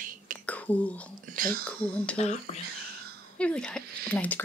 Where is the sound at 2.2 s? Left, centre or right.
Left.